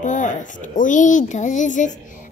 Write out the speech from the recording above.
Burst. All he does is just.